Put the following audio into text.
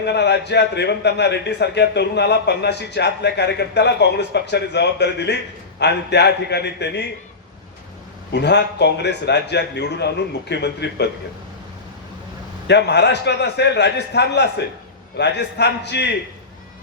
राज्यात रेवंतांना रेड्डी सारख्या तरुणाला, 50च्या आतल्या कार्यकर्त्याला काँग्रेस पक्षाने जबाबदारी दिली आणि त्या ठिकाणी त्यांनी पुन्हा काँग्रेस राज्यात निवडून आणून मुख्यमंत्री पद घेतलं. या महाराष्ट्रात असेल, राजस्थानला असेल, राजस्थानची.